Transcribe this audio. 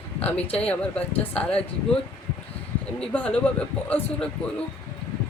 আমি চাই আমার বাচ্চা সারা জীবন এমনি ভালোভাবে পড়াশোনা করুক।